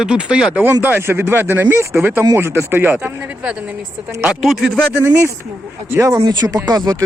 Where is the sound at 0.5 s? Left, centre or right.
Right.